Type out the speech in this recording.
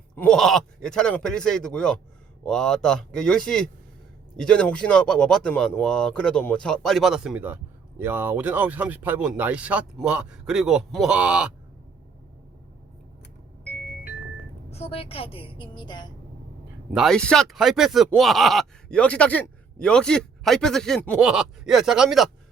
와, 예, 차량은 팰리세이드고요. 와, 따 10시 이전에 혹시나 와봤더만, 와, 그래도 뭐 차 빨리 받았습니다. 야, 오전 9시 38분 nice shot. 와, 그리고 와, 후불카드입니다. Nice shot 하이패스. 와, 역시 당신 역시 하이패스 신. 와, 예, 자 갑니다.